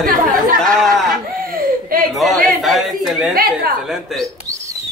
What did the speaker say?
Está excelente, no, está excelente, excelente.